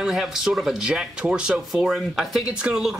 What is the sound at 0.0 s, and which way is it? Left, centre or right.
Speech, centre.